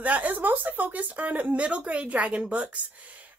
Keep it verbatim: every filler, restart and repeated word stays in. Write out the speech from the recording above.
That is mostly focused on middle grade dragon books.